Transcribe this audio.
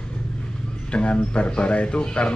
Dengan Barbara itu karena